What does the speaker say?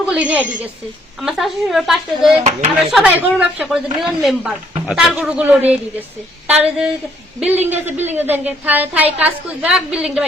গরুগুলি নিয়ে গেছে। আমার শাশুড়ির পাশে যে আমরা সবাই গরু ব্যবসা করে, যে মিলন মেম্বার, তার গরুগুলো নিয়ে গেছে। তার যে বিল্ডিং গেছে, বিল্ডিং এ দেন থাই কাজ করবে, এক বিল্ডিং।